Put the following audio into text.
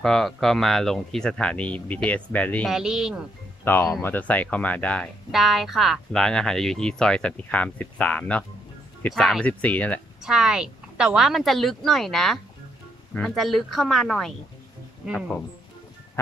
ก็มาลงที่สถานี BTS Bearing แบริ่ง ต่อมอเตอร์ไซค์เข้ามาได้ ได้ค่ะ ร้านอาหารจะอยู่ที่ซอยสันติคาม 13 เนาะ13หรือ14 นั่นแหละ ใช่ แต่ว่ามันจะลึกหน่อยนะ มันจะลึกเข้ามาหน่อย ครับผม